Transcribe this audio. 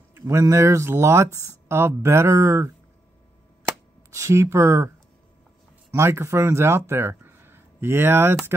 When there's lots of better, cheaper microphones out there. Yeah, it's got